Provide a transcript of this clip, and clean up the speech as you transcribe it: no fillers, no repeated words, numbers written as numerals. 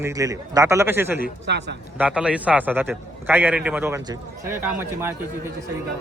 निघलेले. दाताला कसे चाली? सहा सहा. दाताला ही सहा सहा दात आहेत. काय गॅरंटी मग दोघांचे? सगळे कामाची, मार्केटची, त्याची सगळी.